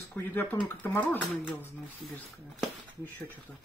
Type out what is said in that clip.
Еду. Я помню, как-то мороженое ел из Новосибирска. Еще что-то.